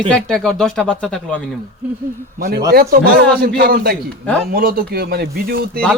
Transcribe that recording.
4 টাকা 10টা বাচ্চা থাকলেও আমি নেবো। মানে এত ভালোবাসেন কারণটা কি? হ্যাঁ? মূলত কি মানে ভিডিওতে?